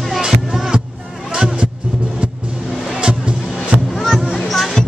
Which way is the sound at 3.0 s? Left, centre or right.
Right.